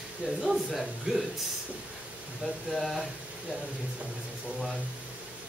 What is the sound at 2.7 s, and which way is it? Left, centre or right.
Speech, centre.